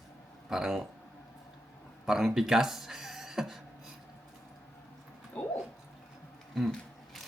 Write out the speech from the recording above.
Parang bigas. Ooh.